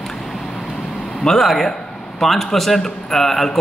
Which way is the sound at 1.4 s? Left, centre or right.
Centre.